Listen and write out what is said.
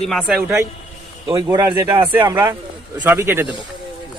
মাচায় উঠাই তো ওই গোড়ার যেটা আছে আমরা সবই কেটে দেবো।